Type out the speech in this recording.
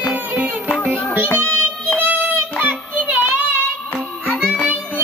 Gidek gidek kalk gidek. Adana.